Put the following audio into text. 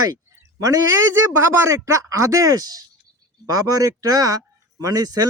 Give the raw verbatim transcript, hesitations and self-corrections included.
মানে এই যে বাবার একটা আদেশ, বাবার একটা মানে ছেলে।